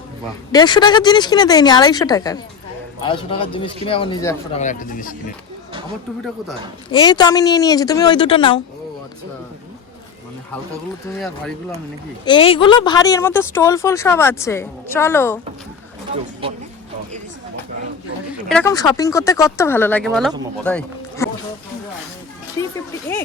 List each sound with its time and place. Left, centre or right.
0.5 s speech: centre
4.6 s speech: left
6.9 s speech: centre
11.1 s speech: centre
12.2 s speech: centre
18.4 s speech: centre